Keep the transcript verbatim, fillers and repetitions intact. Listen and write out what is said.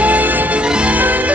(no speech)